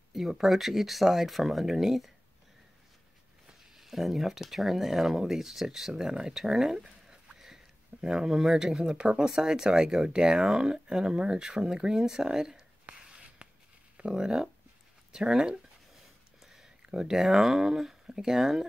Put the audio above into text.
You approach each side from underneath, and you have to turn the animal with each stitch. So then I turn it. Now I'm emerging from the purple side, so I go down and emerge from the green side. Pull it up, turn it, go down again.